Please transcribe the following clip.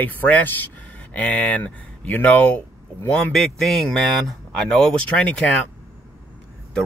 Fresh. And, you know, one big thing, man, I know it was training camp. The